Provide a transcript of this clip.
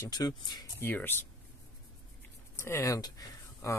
In 2 years. And